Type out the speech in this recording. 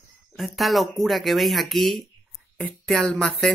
Esta locura que veis aquí, este almacén.